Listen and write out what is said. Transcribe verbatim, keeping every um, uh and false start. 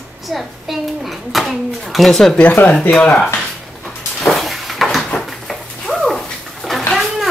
这边难干哦。那是不要乱丢啦。哦，好脏。